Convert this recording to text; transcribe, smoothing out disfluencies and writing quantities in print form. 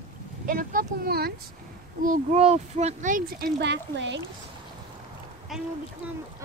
In a couple months, we'll grow front legs and back legs, and will become